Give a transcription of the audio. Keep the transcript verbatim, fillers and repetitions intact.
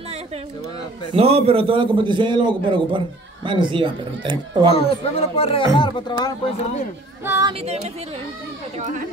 No, pero toda la competición ya lo voy a ocupar, ocupar. Bueno, sí, va, pero te No, después me lo puedes regalar para trabajar, puede servir. No, a mí también me sirve para trabajar.